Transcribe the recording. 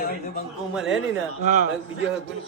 બંકો મળે નહીં ને. હા. બીજી વખત.